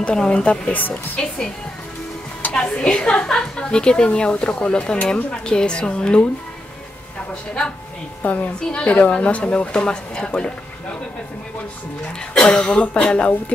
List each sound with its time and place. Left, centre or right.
0.0 s a woman's voice: centre
2.5 s a woman's voice: centre
8.2 s a woman's voice: left
8.5 s a woman's voice: centre
12.4 s speech: centre